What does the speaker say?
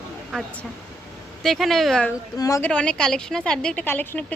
আচ্ছা, তো এখানে মগের অনেক কালেকশন আছে, আর দু একটা কালেকশন একটু।